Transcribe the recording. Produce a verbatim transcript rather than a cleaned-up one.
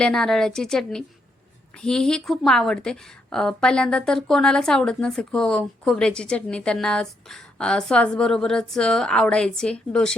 नारळाची चटणी हीही खूप आवडते. पहिल्यांदा तर कोणालाच आवडत नसे खो खोबऱ्याची चटणी, त्यांना सॉसबरोबरच आवडायचे डोसे.